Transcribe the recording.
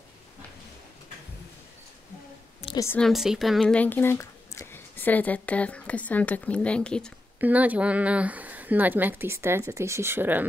Köszönöm szépen mindenkinek! Szeretettel köszöntök mindenkit! Nagyon nagy megtiszteltetés és öröm.